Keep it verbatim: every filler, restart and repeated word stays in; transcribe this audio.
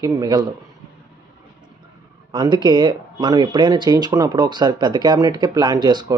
మిగలదు. అందుకే మనం ఎప్పుడైనా చేయించుకున్నప్పుడు ఒకసారి పెద్ద క్యాబినెట్కే ప్లాన్ చేసుకో.